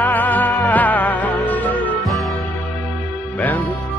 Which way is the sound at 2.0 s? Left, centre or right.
Centre.